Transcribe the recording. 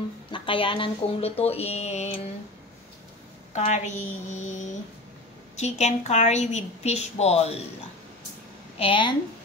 Nakayanan kong lutuin. Curry. Chicken curry with fish ball. And